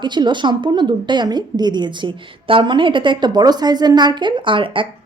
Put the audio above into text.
ছিল সম্পূর্ণ দুধটাই আমি দিয়ে দিয়েছি। তার মানে এটাতে একটা বড় সাইজের নারকেল আর এক